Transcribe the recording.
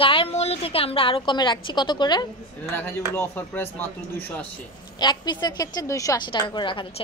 গায়ের মূল্য থেকে আমরা আরো কমে রাখছি। কত করে? এটা রাখা যাবে অফার প্রাইস মাত্র 280। এক পিসের ক্ষেত্রে 280 টাকা করে রাখা যাচ্ছে।